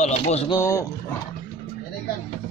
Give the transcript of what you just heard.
Lah, bosku.